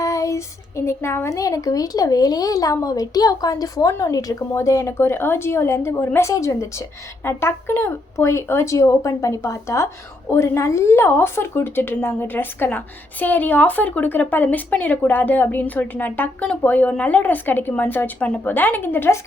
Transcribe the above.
Guys, இன்றைக்கி நான் வந்து எனக்கு வீட்டில் வேலையே இல்லாமல் வெட்டியாக உட்காந்து ஃபோன் நோண்டிகிட்டு இருக்கும் போது எனக்கு ஒரு அஜியோலேருந்து ஒரு மெசேஜ் வந்துச்சு. நான் டக்குன்னு போய் அஜியோ ஓப்பன் பண்ணி பார்த்தா ஒரு நல்ல ஆஃபர் கொடுத்துட்டு இருந்தாங்க ட்ரெஸ்க்கெல்லாம். சரி, ஆஃபர் கொடுக்குறப்ப அதை மிஸ் பண்ணிடக்கூடாது அப்படின்னு சொல்லிட்டு நான் டக்குன்னு போய் ஒரு நல்ல ட்ரெஸ் கிடைக்குமான்னு சர்ச் பண்ணப்போ தான் எனக்கு இந்த ட்ரெஸ்.